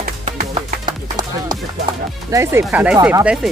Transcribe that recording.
ได้10ค่ะ ได้10ได้10